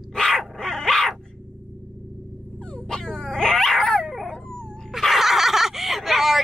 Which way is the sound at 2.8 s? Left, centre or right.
Left.